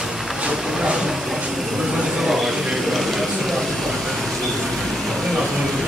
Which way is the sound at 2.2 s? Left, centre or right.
Centre.